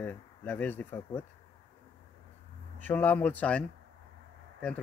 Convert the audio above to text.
Le aveți de făcut. Și un la mulți ani.